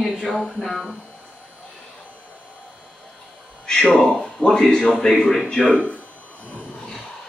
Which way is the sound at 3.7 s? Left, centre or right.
Centre.